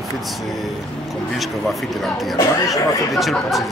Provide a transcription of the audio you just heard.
Fiți convinși că va fi de la 1 ianuarie și va fi de cel puțin.